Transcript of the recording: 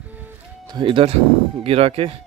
तो इधर गिरा के।